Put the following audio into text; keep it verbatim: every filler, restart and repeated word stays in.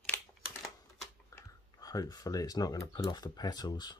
Hopefully it's not gonna pull off the petals.